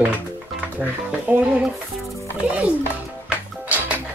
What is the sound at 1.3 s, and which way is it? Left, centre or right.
Speech, right.